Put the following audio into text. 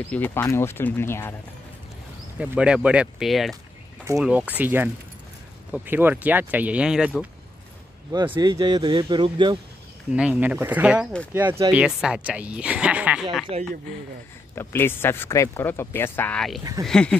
क्योंकि पानी हॉस्टल में नहीं आ रहा था। ये बड़े बड़े पेड़, फुल ऑक्सीजन, तो फिर और क्या चाहिए? यहीं रह। बस यही चाहिए तो यहीं पे रुक जाओ। नहीं, मेरे को तो क्या चाहिए? पैसा चाहिए। क्या चाहिए बोल रहा। तो प्लीज़ सब्सक्राइब करो तो पैसा आए।